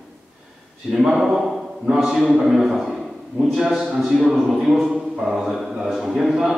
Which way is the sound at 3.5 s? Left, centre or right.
Centre.